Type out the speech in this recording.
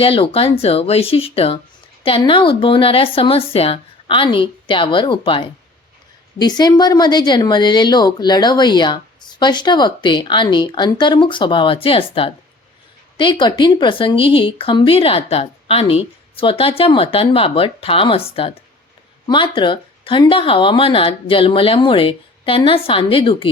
लोकांचं वैशिष्ट्य, त्यांना उद्भवणाऱ्या समस्या आणि त्यावर उपाय. डिसेंबरमध्ये जन्मलेले लोक लढवय्या, स्पष्ट वक्ते आणि अंतर्मुख स्वभावाचे असतात. ते कठीण प्रसंगीही खंबीर राहतात आणि स्वतःच्या मतांबाबत ठाम असतात. मात्र थंड हवामानात जन्मल्यामुळे त्यांना सांधेदुखी.